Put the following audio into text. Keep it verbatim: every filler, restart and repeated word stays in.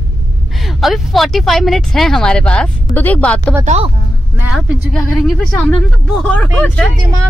अभी पैंतालीस मिनट्स हैं हमारे पास। तो एक बात तो बताओ, मैं और पिंचू क्या करेंगे फिर शाम में? हम तो बोर हो जाएंगे। दिमाग।